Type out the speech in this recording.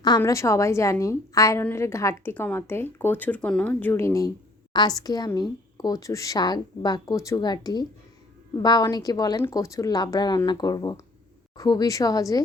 আমরা সবাই জানি আয়রনের ঘাটতি কমাতে কচুর কোনো জুড়ি নেই। আজকে আমি কচুর শাক বা কচু গাটি বা অনেকে বলেন কচুর লাবড়া রান্না করব। খুবই সহজে।